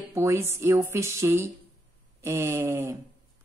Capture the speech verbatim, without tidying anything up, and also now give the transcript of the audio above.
Depois eu fechei, é,